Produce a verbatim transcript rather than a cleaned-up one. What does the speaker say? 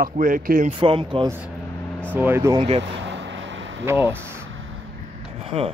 Where it came from, cause so I don't get lost. Uh-huh.